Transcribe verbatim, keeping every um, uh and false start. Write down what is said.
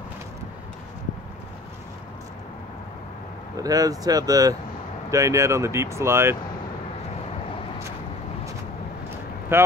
It has to have the dinette on the deep slide.